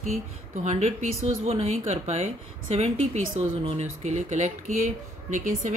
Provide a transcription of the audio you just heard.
की, तो 100 पीसोज वो नहीं कर पाए, 70 पीसोज उन्होंने उसके लिए कलेक्ट किए। लेकिन।